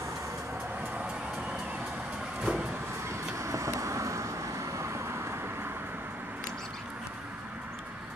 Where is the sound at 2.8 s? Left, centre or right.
Right.